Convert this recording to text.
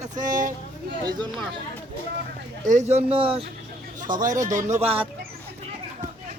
আছে। এই জন্য সবাইরে ধন্যবাদ।